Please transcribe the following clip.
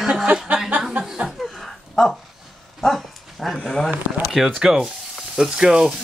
Oh, oh, thank the Lord for that. Okay, let's go. Let's go.